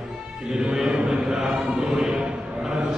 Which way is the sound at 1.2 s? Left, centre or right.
Centre.